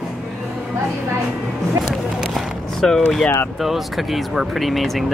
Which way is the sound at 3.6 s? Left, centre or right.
Centre.